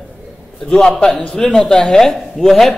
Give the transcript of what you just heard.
जो आपका इंसुलिन होता है वो है।